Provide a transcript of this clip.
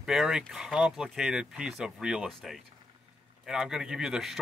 Very complicated piece of real estate. And I'm going to give you the